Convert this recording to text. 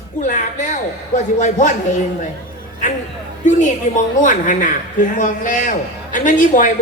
กูหลาบแล้ว ว่าสิไวยพรให้เองไหม อันอยู่นี่ที่มองนวลหันน่ะ ถึงมองแล้ว อันมันอีบอย